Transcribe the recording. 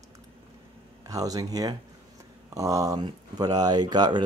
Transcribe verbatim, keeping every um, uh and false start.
housing here. Um, but I got rid of